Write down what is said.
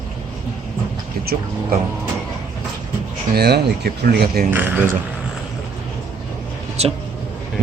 이렇게 쭉 나와 주면 이렇게 분리가 되는 거예요. 내장. 있죠?